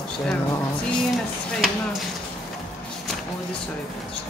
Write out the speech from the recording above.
Evo, cijene, sve ima. Ovdje su ovi.